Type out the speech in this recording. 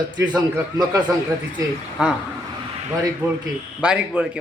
तीळ संक्रांत, मकर संक्रांतीचे बारीक बोळके. बारीक बोळके.